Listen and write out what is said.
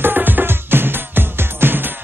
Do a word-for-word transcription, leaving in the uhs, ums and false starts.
(no speech)